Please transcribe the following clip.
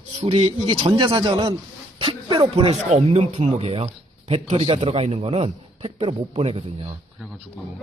수리 이게 전자사전은 택배로 보낼 수가 없는 품목이에요. 배터리가 들어가 있는 거는 택배로 못 보내거든요. 그래가지고.